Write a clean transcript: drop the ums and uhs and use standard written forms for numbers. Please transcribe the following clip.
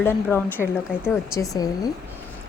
Golden brown షేడ్లోకి అయితే వచ్చేసేయాలి.